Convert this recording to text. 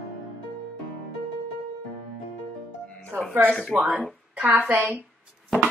So first one, 咖啡。